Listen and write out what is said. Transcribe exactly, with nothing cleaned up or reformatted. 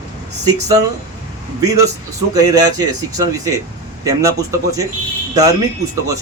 શિક્ષણ વિદ શું કહી રહ્યા છે શિક્ષણ વિશે તેમના પુસ્તકો છે, ધાર્મિક પુસ્તકો છે.